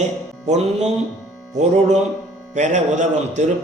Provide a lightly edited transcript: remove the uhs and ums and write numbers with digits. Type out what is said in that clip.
பொன்னும் பொருளும் பெற உதவும்.